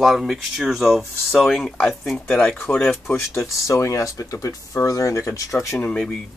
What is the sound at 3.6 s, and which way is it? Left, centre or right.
Speech, left.